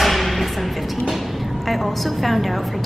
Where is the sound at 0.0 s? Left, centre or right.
Centre.